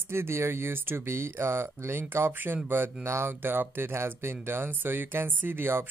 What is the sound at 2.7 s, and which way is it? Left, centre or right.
Speech, right.